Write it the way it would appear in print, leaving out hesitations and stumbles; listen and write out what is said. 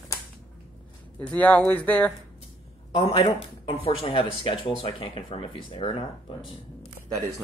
Is he always there? I don't unfortunately have a schedule, so I can't confirm if he's there or not, but that is